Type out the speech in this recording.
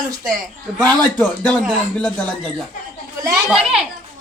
মানুষ তে। বালাই তো দেলান দেলান বিলাত দেলান জায়গা। লাগে।